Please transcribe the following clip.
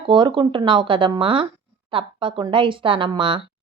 కోరుకుంటున్నావు కదమ్మా, తప్పకుండా ఇస్తానమ్మా.